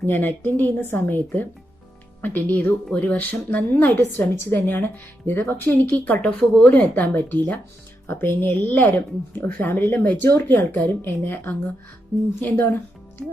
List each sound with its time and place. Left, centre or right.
0.0 s a woman's voice: left
6.5 s a woman's voice: centre